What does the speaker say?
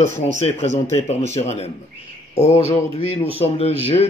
Français présenté par M. Ghanem. Aujourd'hui, nous sommes le jeudi.